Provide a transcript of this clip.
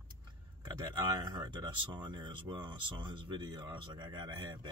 Got that Ironheart that I saw in there as well. I saw his video. I was like, I gotta have that.